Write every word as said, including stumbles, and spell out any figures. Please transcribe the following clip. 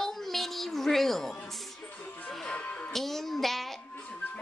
Many rooms in that.